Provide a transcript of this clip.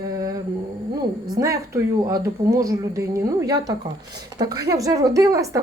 ну, знехтую, а допоможу людині. Ну, я така. Така я вже родилась.